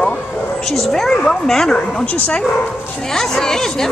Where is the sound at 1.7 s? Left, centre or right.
Left.